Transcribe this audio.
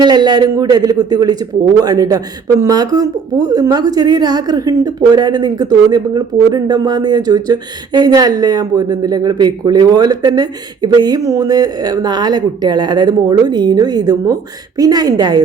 ഞങ്ങളെല്ലാവരും കൂടി അതിൽ കുത്തി കുളിച്ച് പോവുകയാണ് കേട്ടോ. അപ്പം ഉമ്മാക്കും ചെറിയൊരു ആഗ്രഹമുണ്ട് പോരാനെന്ന് എനിക്ക് തോന്നി. അപ്പം നിങ്ങൾ പോരുണ്ടമ്മാന്ന് ഞാൻ ചോദിച്ചു. ഞാനല്ല, ഞാൻ പോരുന്നില്ല, നിങ്ങൾ പൊയ്ക്കോളി. പോലെ തന്നെ ഇപ്പം ഈ 3-4 കുട്ടികളെ, അതായത് മോളും നീനും ഇതുമോ പിന്നെ അതിന്റെ.